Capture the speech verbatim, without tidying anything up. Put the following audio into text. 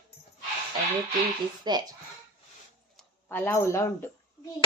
Everything is there. ಪಲಾವುಲ ಉಂಡು.